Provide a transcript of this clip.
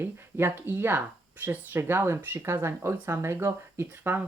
Jak i ja przestrzegałem przykazań Ojca mego i trwam.